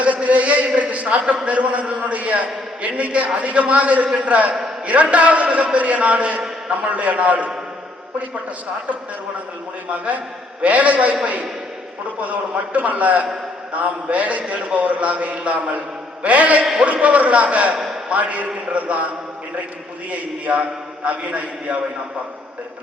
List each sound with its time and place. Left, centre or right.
0.0 s a sound: right
1.3 s a man's voice: right
10.6 s a man's voice: right
12.2 s a man's voice: right
20.1 s a man's voice: right